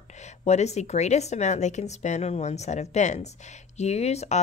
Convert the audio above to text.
What is the greatest amount they can spend on one set of bins? Use